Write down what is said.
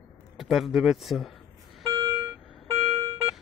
Тепер дивитися.